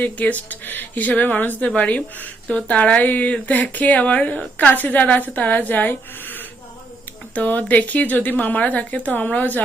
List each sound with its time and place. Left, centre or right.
0.0 s speech: left